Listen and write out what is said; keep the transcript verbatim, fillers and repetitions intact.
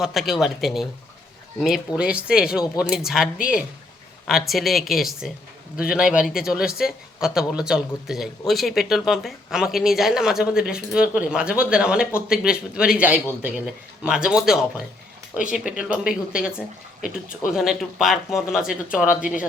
কর্তা কেউ বাড়িতে নেই। মেয়ে পড়ে এসছে, এসে ওপর নিচ ঝাড় দিয়ে, আর ছেলে এঁকে এসছে, দুজনাই বাড়িতে চলে এসছে। কর্তা বললো চল ঘুরতে যাই। ওই সেই পেট্রোল পাম্পে আমাকে নিয়ে যায় না মাঝে মধ্যে বৃহস্পতিবার করে, মাঝে মধ্যে না মানে প্রত্যেক বৃহস্পতিবারই যাই বলতে গেলে, মাঝে মধ্যে অফ হয়। ওই সেই পেট্রোল পাম্পেই ঘুরতে গেছে। একটু ওইখানে একটু পার্ক মতন আছে, একটু চড়ার জিনিস।